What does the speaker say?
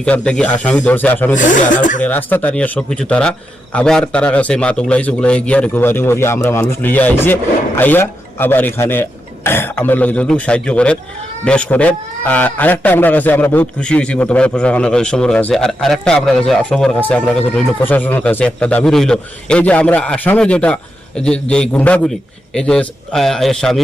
এখান থেকে আসামি ধরছে, আসামি ধরে আনার পরে রাস্তা টানিয়ে সব কিছু তারা আবার তারা কাছে মাত উগলাইছে, উগলাই গিয়া রিকভারি করিয়া আমরা মানুষ লইয়া আইছে, আইয়া আবার এখানে আমরা লগে যতটুকু সাহায্য করে বেশ করে। আর আরেকটা আমরা কাছে আমরা বহুত খুশি হয়েছি বর্তমানে প্রশাসনের কাছে, সবর কাছে। আর আরেকটা আমরা কাছে সবর কাছে আমরা কাছে রইল, প্রশাসনের কাছে একটা দাবি রইল, এই যে আমরা আসামে যেটা যে গুন্ডাগুলি, এই যে স্বামী।